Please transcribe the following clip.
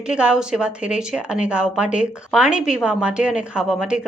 ગાયો સેવા થઈ રહી છે અને ગાયો માટે પાણી પીવા માટે અને ખાવા માટે.